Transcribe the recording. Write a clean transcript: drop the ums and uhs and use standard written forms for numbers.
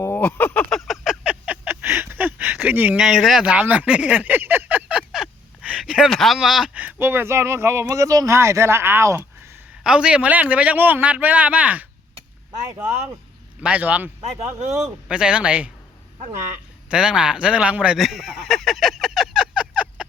คือยิงไงแท้ถามนั่นนี่กันแค่ถามมาบ่ไปซ่อนว่าเขาบอกมันก็ส่งให้แท้ละเอา เอาสิมื้อแรงสิไปจักโมงนัดเวลามา บ่าย 2 บ่าย 2 บ่าย 2 ครึ่ง ไปใส่ทางไหน ข้างหน้า ใส่ทางหน้าใส่ทางหลังบ่ได้ติ